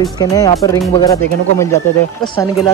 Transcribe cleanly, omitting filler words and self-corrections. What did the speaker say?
Skin है, यहाँ पर रिंग वगैरह देखने को मिल जाते थे। Sun glass.